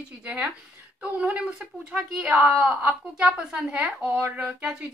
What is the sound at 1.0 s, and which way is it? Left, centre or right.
A woman's voice, centre.